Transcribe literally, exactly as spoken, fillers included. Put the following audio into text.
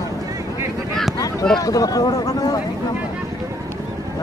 ᱚᱰᱚᱠ ᱠᱚᱫᱚ ᱵᱟᱠᱚ ᱚᱰᱚᱠ ᱠᱟᱱᱟ।